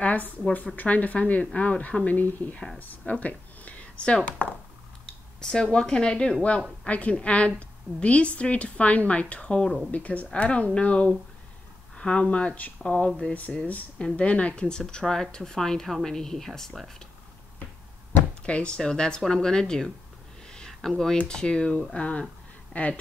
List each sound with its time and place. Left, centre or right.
0.7 s a woman's voice: left
2.9 s a sound: left
4.0 s a woman's voice: left
5.0 s a woman's voice: centre
9.8 s a woman's voice: left; by 16.9 s centre
18.4 s speech: left
20.4 s a sound: centre
20.9 s a woman's voice: centre